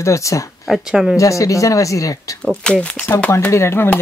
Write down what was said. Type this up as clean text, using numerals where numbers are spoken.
तो अच्छा अच्छा मिल जैसी डिजाइन वैसी रेट। ओके, सब क्वांटिटी रेट में मिल।